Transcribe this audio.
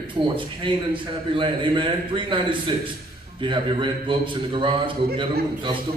Towards Canaan's happy land. Amen. 396. If you have your red books in the garage, go get them and dust them.